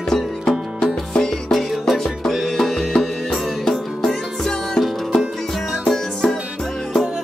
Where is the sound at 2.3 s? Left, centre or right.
Centre.